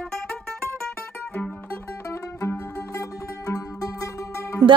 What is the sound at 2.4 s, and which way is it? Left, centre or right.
Music, left.